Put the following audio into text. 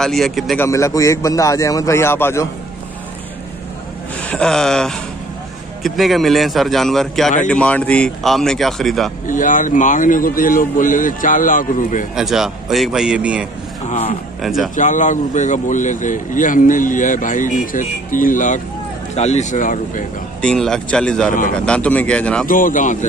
लिया, कितने का मिला? कोई एक बंदा आ जाए, अहमद भाई आप आ जाओ। कितने के मिले हैं सर जानवर? क्या क्या डिमांड थी, आपने क्या खरीदा? यार मांगने को तो ये लोग बोल रहे थे 4 लाख रुपए। अच्छा, और एक भाई ये भी हैं। हाँ। अच्छा। 4 लाख रुपए का बोल रहे थे, ये हमने लिया है भाई इनसे 3,40,000 रुपए का। 3,40,000 रुपए का। दांतों में क्या है जनाब? 2 दांत है।